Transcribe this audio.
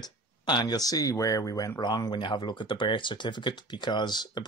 And you'll see where we went wrong when you have a look at the birth certificate, because the